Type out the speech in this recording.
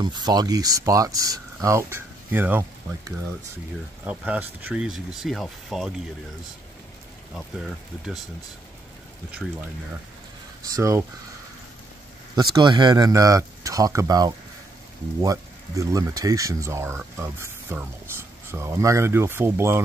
Some foggy spots out, you know, like, let's see here, out past the trees. You can see how foggy it is out there, the distance, the tree line there. So let's go ahead and talk about what the limitations are of thermals. So I'm not going to do a full-blown.